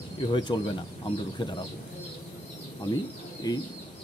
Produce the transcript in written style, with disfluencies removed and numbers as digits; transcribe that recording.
এভাবে চলবে না, আমরা রুখে দাঁড়াবো। আমি এই।